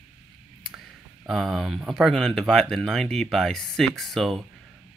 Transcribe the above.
I'm probably going to divide the 90 by 6, so